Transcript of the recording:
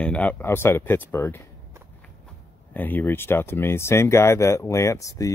Outside of Pittsburgh. And he reached out to me. Same guy that Lance, the